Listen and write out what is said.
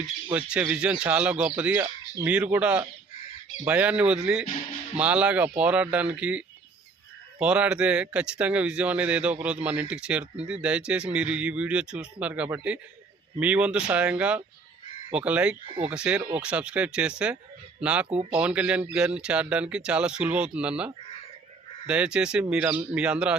వచ్చే విజయం చాలా గొప్పది. మీరు కూడా భయాన్ని వదిలి మాలాగా పోరాడితే ఖచ్చితంగా విజయం అనేది ఏదో ఒక రోజు మన ఇంటికి చేరుతుంది. దయచేసి మీరు ఈ వీడియో చూస్తున్నారు కాబట్టి మీ వంతు సాయంగా ఒక లైక్, ఒక షేర్, ఒక సబ్స్క్రైబ్ చేస్తే నాకు పవన్ కళ్యాణ్ గారిని చేరడానికి చాలా సులువు అవుతుందన్న. దయచేసి మీ అందరూ.